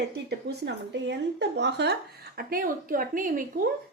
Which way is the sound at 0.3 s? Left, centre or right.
Right.